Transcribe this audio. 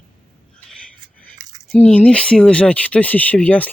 Ні, не всі лежать, хтось іще в яслах.